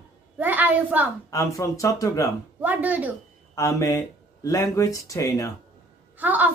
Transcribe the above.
Where are you from? I'm from Chattogram. What do you do? I'm a language trainer. How